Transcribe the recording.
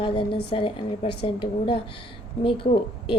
కాదన్నా సరే 100% కూడా మీకు.